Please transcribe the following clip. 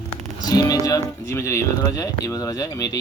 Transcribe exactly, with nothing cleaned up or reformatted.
জি major, জি major এইভাবে ধরা যায়, এইভাবে ধরা যায়। আমি এটা।